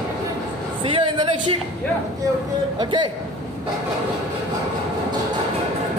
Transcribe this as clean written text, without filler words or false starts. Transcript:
See you in the next ship. Yeah. Okay. Okay.